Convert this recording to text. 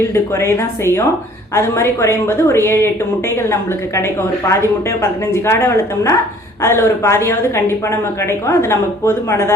Yield குறைய தான் செய்யும். அது மாதிரி குறையும் போது ஒரு 7-8 முட்டைகள் நம்மளுக்கு கிடைக்கும். ஒரு பாதி முட்டை 15 காடை வளர்த்தோம்னா அதில் ஒரு பாதியாவது கண்டிப்பாக நம்ம கிடைக்கும். அது நமக்கு போதுமானதாக.